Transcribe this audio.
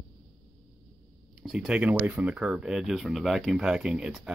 See, taken away from the curved edges from the vacuum packing, it's